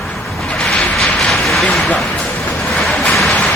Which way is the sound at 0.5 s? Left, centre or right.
Centre.